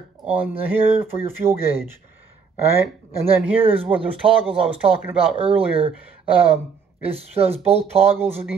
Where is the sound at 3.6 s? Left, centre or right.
Right.